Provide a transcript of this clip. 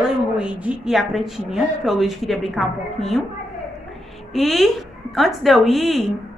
E o Luigi e a Pretinha, porque o Luigi queria brincar um pouquinho. E antes de eu ir,